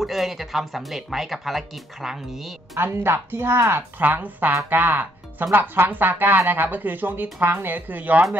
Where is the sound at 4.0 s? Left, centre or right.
Right.